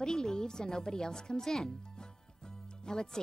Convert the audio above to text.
Leaves and nobody else comes in. Now let's see.